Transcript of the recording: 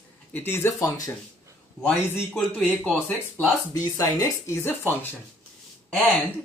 It is a function. Y is equal to a cos x plus b sin x is a function. And